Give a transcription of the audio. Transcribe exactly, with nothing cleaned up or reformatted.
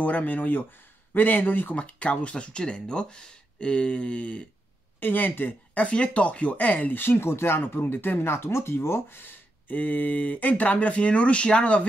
Almeno io vedendo dico: ma che cavolo sta succedendo? E, e niente, alla fine Tokyo e Ellie si incontreranno per un determinato motivo e entrambi alla fine non riusciranno davvero.